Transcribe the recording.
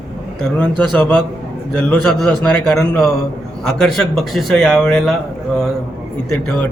तरुणांचा सहभाग जल्लोषातच असणार आहे, कारण आकर्षक बक्षिसं यावेळेला इथे.